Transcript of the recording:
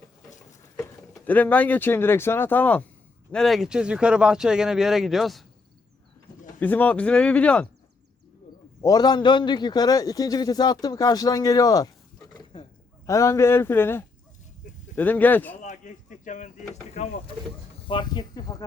Dedim ben geçeyim direksiyona, tamam. Nereye gideceğiz? Yukarı bahçeye gene bir yere gidiyoruz. Bizim evi biliyorsun. Oradan döndük yukarı. İkinci vitese attım, karşıdan geliyorlar. Hemen bir el freni. Dedim geç. Vallahi geçtik, hemen değiştik ama fark etti fakat.